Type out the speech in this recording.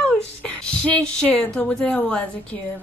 Deus! Gente, tô muito nervosa aqui.